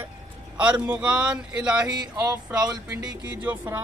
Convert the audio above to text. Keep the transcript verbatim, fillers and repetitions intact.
अरमुगान इलाही of Rawalpindi की जो।